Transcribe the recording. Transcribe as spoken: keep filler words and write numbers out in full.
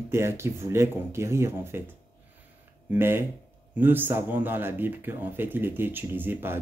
Terre qu'il voulait conquérir en fait. Mais nous savons dans la Bible qu'en fait, il était utilisé par